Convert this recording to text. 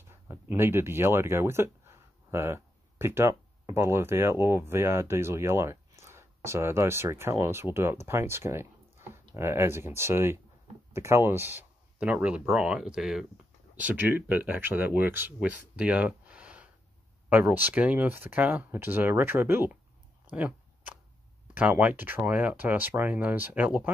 I needed yellow to go with it. Picked up a bottle of the Outlaw VR Diesel Yellow. So those three colours will do up the paint scheme. As you can see, the colours, they're not really bright, they're subdued, but actually that works with the overall scheme of the car, which is a retro build. Yeah. Can't wait to try out spraying those Outlaw paints.